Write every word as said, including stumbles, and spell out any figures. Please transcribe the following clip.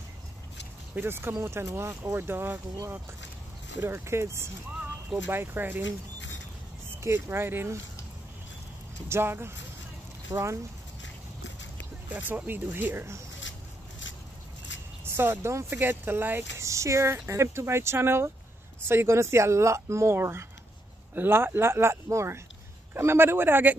We just come out and walk our dog, walk with our kids, go bike riding, skate riding, jog, run. That's what we do here. So don't forget to like, share, and subscribe to my channel. So you're gonna see a lot more. A lot, lot, lot more. Remember the weather I get.